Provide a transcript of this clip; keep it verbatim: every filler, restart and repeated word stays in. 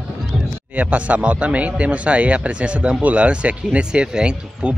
Ia passar mal também, temos aí a presença da ambulância aqui nesse evento público.